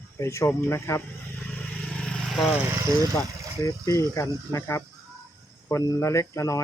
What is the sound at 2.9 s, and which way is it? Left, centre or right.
Speech, right.